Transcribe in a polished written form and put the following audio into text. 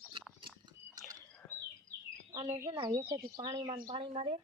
અને છે ને હેઠેથી પાણીમાં ને પાણીમાં રે.